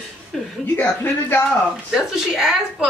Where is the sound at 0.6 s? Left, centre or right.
Left.